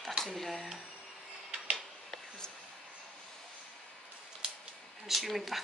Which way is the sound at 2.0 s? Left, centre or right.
Centre.